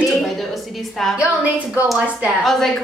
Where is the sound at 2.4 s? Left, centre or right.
Centre.